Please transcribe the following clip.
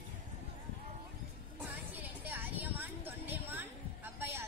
Kanchi 2 Ariyaman Thondaiman Avvaiyar.